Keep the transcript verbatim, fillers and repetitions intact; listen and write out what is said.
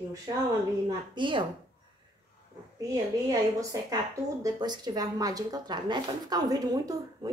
No chão, ali na pia, ó. Na pia ali, aí eu vou secar tudo depois que tiver arrumadinho que eu trago, né? Pra não ficar um vídeo muito, muito.